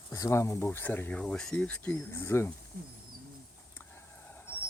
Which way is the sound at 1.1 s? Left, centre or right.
Centre.